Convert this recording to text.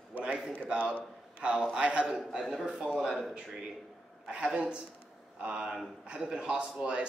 When I think about how I've never fallen out of a tree, I haven't been hospitalized.